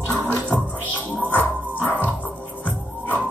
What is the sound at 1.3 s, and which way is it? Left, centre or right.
Music, left.